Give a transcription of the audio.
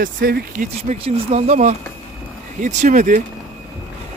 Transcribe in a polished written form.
Sevik yetişmek için hızlandı ama yetişemedi.